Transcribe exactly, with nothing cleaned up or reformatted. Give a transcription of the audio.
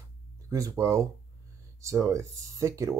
Squeeze well. So I think it